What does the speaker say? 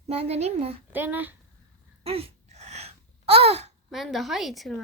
Ben deneyeyim mi? Dene. Ah! Ben daha iyi tırmanırım.